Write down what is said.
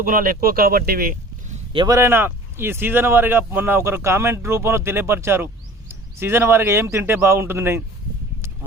గుణాలు ఎక్కువ కాబట్టి ఇవి ఎవరైనా ఈ సీజన్ వారీగా మొన్న ఒకరు కామెంట్ రూపంలో తెలియపరిచారు, సీజన్ వారీగా ఏం తింటే బాగుంటుంది.